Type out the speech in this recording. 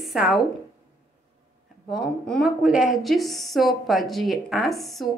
Sal, tá bom? Uma colher de sopa de açúcar.